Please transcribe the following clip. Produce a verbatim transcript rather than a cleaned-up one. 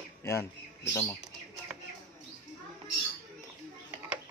Yan, kita mo.